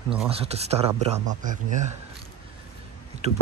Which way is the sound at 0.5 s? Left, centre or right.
Centre.